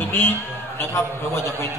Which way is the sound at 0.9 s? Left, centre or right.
Left.